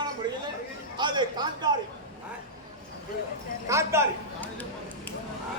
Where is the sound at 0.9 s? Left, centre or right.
Centre.